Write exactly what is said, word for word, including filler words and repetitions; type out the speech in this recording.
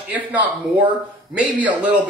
If not more, maybe a little bit.